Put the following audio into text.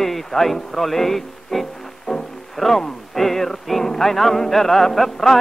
Ein Prolet ist, drum wird ihn kein anderer befreien.